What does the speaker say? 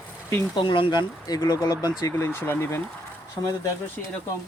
Ping pong longan, এগুলো গোলাপ বাঞ্চি, এগুলো ইনশাল্লাহ নেবেন। সময় দেশবাসী এরকম।